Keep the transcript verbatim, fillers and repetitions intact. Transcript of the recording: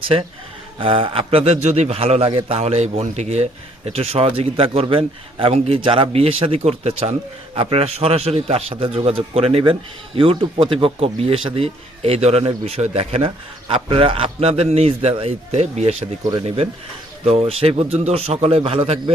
আহ, আপনাদের যদি ভালো লাগে তাহলে এই বোনটিকে একটু সহযোগিতা করবেন এবং কি যারা বিয়ে শাদী করতে চান আপনারা সরাসরি তার সাথে যোগাযোগ করে নেবেন। ইউটিউব প্রতিপক্ষ বিয়ে শাদী এই ধরনের বিষয় দেখে না, আপনারা আপনাদের নিজ দায়িত্বে বিয়ে শাদী করে নেবেন। তো সেই পর্যন্ত সকলে ভালো থাকবেন।